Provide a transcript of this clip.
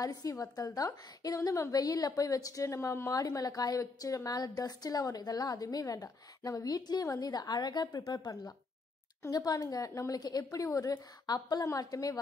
அரிசி வத்தல் தான். இது வந்து நம்ம வெயிலில் போய் வச்சுட்டு நம்ம மாடி மேலே காய வச்சு மேலே டஸ்ட்டுலாம் வரும், இதெல்லாம் அதுவுமே வேண்டாம். நம்ம வீட்லேயே வந்து இதை அழகாக ப்ரிப்பேர் பண்ணலாம். இங்கே பாருங்க, நம்மளுக்கு எப்படி ஒரு அப்பளம் மட்டுமே.